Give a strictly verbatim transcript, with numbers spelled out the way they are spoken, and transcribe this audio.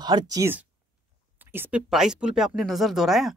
हर चीज़। इस पे प्राइस पुल पे आपने नज़र दौड़ाया।